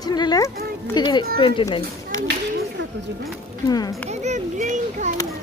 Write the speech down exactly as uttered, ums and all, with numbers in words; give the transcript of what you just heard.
ନିଲେ three twenty nine. Hmm. Green color.